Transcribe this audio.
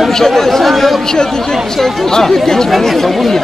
Bir şey dersen ya bir şey diyecek, sükut geçer.